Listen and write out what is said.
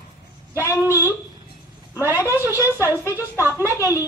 ज्यांनी मराठा शिक्षण संस्थेची स्थापना केली.